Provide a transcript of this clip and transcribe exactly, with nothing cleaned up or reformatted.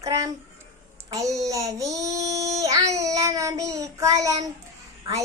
അല്ലദീ അല്ലമ ബിൽ ഖലം.